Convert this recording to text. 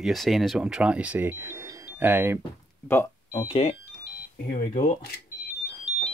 You're saying is what I'm trying to say. But okay, here we go.